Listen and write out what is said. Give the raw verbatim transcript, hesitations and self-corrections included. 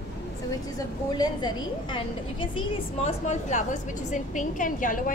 So which is of golden zari, and you can see these small small flowers which is in pink and yellow.